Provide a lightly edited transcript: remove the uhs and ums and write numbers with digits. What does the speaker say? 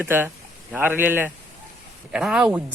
ഞാൻ അറിയില്ലല്ലേ. എടാ.